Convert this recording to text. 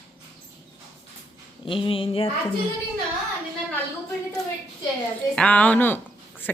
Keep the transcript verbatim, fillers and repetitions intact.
ఏమేం చేస్తుంది? యాక్చువల్గా నిన్న నిన్న నలుగు పిండితో పెట్టి చే- చేసా. అవును.